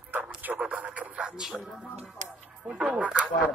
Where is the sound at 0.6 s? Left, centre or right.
Centre.